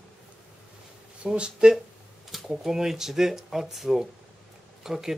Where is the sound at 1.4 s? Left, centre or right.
Centre.